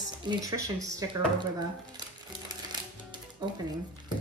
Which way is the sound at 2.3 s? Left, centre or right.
Centre.